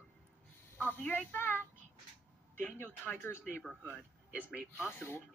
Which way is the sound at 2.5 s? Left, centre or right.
Left.